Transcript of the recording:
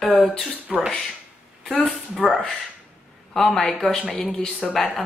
A toothbrush. Toothbrush. Oh my gosh, my English so bad.